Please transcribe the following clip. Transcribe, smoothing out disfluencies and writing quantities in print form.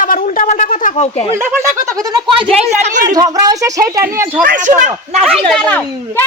আবার উল্টা পাল্টা কথা কও কে? উল্টা পাল্টা কথা কইতে না কয়। যেটা নিয়ে ঝগড়া হয়েছে সেইটা নিয়ে ঝগড়া করো। না, এই দাঁড়াও।